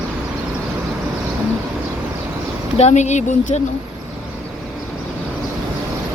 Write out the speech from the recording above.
Daming ibon dyan, oh.